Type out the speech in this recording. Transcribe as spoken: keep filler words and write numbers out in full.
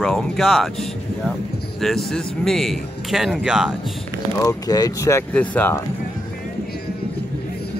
Jerome Gotch. Yeah. This is me, Ken Gotch. Okay, check this out.